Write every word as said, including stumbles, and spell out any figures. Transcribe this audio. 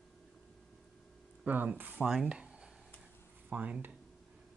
Um, find find.